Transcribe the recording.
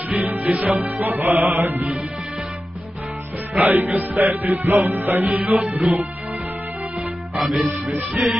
Szli dziesiątkowani przez tajgę stepy plątanino dróg, a myśmy szli.